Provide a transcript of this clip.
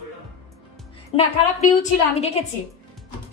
না, খারাপ রিভিউ ছিল, আমি দেখেছি।